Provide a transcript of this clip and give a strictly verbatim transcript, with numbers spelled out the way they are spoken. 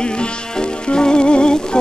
To